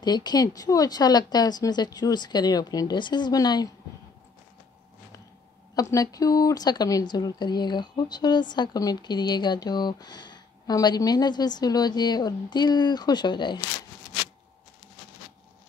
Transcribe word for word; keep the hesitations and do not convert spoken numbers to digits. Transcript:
देखें, जो अच्छा लगता है उसमें से चूज़ करें, अपने ड्रेसेस बनाएं। अपना क्यूट सा कमेंट ज़रूर करिएगा, खूबसूरत सा कमेंट करिएगा जो हमारी मेहनत वसूल हो जाए और दिल खुश हो जाए।